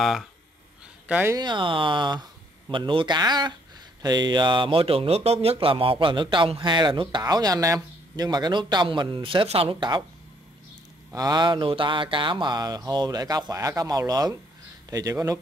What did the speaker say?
Cái mình nuôi cá thì môi trường nước tốt nhất là một là nước trong, hai là nước tảo nha anh em. Nhưng mà cái nước trong mình xếp sau nước tảo. Nuôi ta cá mà hô để cá khỏe, cá mau lớn thì chỉ có nước.